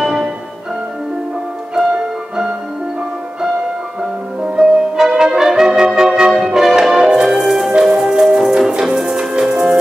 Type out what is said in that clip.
(no speech)